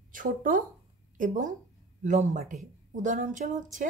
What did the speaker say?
ছোট এবং লম্বাটে। উদার অঞ্চল হচ্ছে।